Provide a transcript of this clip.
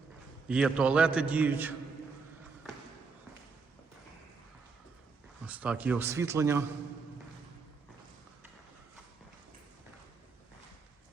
Є туалети діють. Ось так, є освітлення.